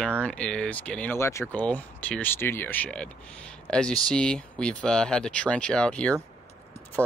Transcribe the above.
Is getting electrical to your studio shed. As you see, we've had to trench out here for